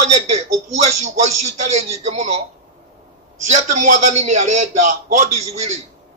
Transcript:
Nyende ũkue ciugo icio itarĩ nyingĩ mũno cia atĩ Mwathani nĩ arenda, God is willing.